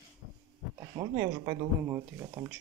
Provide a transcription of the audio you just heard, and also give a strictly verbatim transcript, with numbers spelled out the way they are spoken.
Так, можно я уже пойду вымою тебя там?